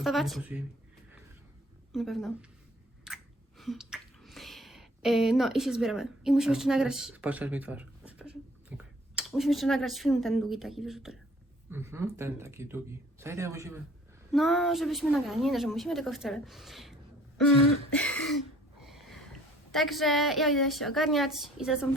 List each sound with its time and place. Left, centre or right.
0.0 s speech: centre
1.9 s speech: centre
3.1 s chewing: centre
3.6 s a sound: centre
8.8 s speech: centre
17.9 s throat clearing: centre
18.8 s a sound: centre
19.7 s speech: centre